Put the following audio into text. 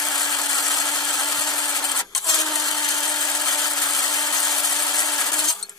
(no speech)